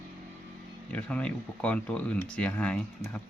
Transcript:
เดี๋ยวทำให้อุปกรณ์ตัวอื่นเสียหายนะครับ